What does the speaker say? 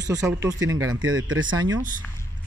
Estos autos tienen garantía de 3 años.